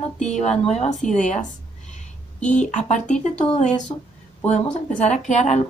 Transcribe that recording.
Alternativa, nuevas ideas, y a partir de todo eso podemos empezar a crear algo.